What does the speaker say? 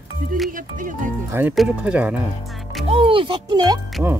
주둥이가 뾰족하지? 아니, 뾰족하지 않아. 어우, 새끼네. 어.